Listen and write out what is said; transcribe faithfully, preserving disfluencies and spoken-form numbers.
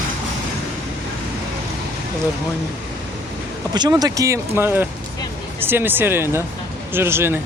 Пеларгонії. А по чому такі м, е, сімдесят гривень, да? Жоржини?